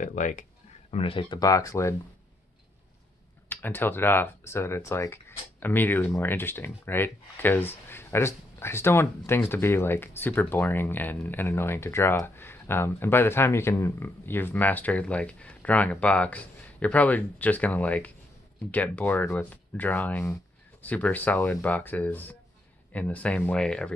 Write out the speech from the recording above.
That like I'm going to take the box lid and tilt it off so that it's like immediately more interesting, right? Because I just don't want things to be like super boring and annoying to draw. And by the time you've mastered like drawing a box, you're probably just gonna like get bored with drawing super solid boxes in the same way every